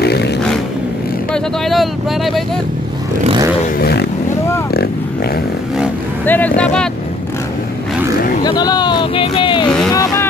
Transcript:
First na to idol, Bray Ray Baitit. Dalawa. Terence dapat. Ikatulo, KB. Ikapat.